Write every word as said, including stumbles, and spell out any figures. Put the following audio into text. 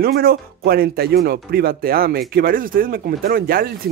Número cuarenta y uno, Privateame, que varios de ustedes me comentaron ya el